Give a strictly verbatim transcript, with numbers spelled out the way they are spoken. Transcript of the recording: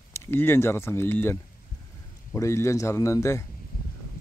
일 년 자랐습니다. 일 년. 올해 일 년 자랐는데.